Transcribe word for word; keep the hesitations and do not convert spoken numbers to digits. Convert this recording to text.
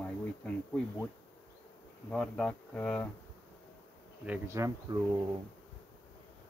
Mai uit în cuiburi, doar dacă, de exemplu,